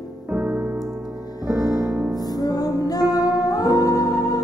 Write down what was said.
From now on.